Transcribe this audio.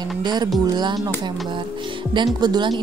Kalender bulan November. Dan kebetulan